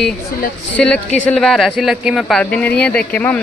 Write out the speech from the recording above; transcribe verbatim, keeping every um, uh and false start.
Silk की सलवार है, silk की मैं पार दिन रही है। देखे।